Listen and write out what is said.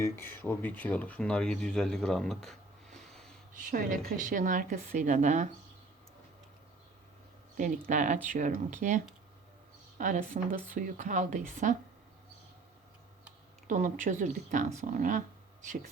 Büyük, o 1 kiloluk. Şunlar 750 gramlık. Şöyle kaşığın arkasıyla da delikler açıyorum ki arasında suyu kaldıysa donup çözüldükten sonra çıksın.